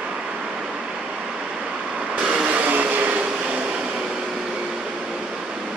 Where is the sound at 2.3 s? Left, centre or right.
Right.